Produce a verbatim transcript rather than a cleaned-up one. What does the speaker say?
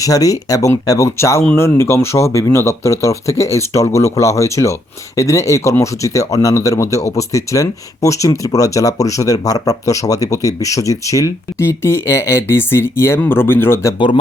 Fishery এবং এবং চা উন্নয়ন নিগম সহ বিভিন্ন দপ্তরের তরফ থেকে এই স্টলগুলো খোলা হয়েছিল। এদিনে এই কর্মসূচিতে অন্যান্যদের মধ্যে উপস্থিত ছিলেন পশ্চিম ত্রিপুরা জেলা পরিষদের ভারপ্রাপ্ত সভাধিপতি বিশ্বজিৎ শীল, টিটিএএডিসির ইএম রবীন্দ্র দেববর্মা।